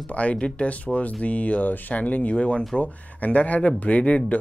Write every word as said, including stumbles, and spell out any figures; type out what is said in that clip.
I did test was the uh, Shanling U A one Pro, and that had a braided